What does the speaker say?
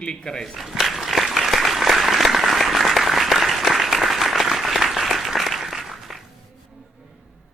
Click करायचं.